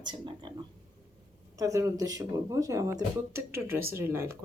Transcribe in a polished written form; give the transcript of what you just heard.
না কেন, তাদের উদ্দেশ্যে বলবো যে আমাদের প্রত্যেকটা ড্রেসেরই লাইভ।